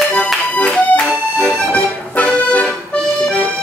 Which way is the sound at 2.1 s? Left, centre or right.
Left.